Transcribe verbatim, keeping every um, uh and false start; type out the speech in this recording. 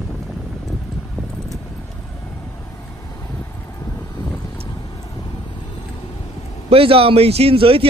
Bây giờ mình xin giới thiệu.